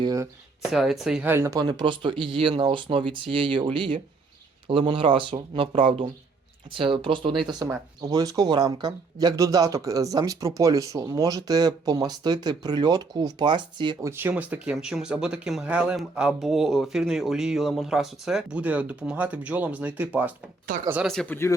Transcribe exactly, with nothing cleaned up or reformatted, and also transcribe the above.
Ця, цей гель, напевне, просто і є на основі цієї олії лемонграсу, направду. Це просто одне й те саме. Обов'язково рамка. Як додаток, замість прополісу можете помастити прильотку в пастці от чимось таким, чимось або таким гелем, або ефірною олією лемонграсу. Це буде допомагати бджолам знайти пастку. Так, а зараз я поділюся.